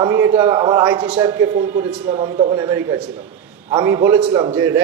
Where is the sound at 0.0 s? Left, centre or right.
Centre.